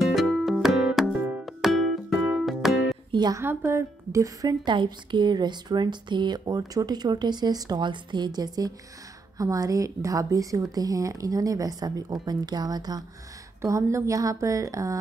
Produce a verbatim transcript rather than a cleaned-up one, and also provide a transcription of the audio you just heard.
यहाँ पर different types के रेस्टोरेंट्स थे और छोटे छोटे से स्टॉल्स थे, जैसे हमारे ढाबे से होते हैं, इन्होंने वैसा भी ओपन किया हुआ था। तो हम लोग यहाँ पर।